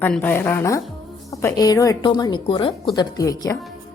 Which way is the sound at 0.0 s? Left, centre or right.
Centre.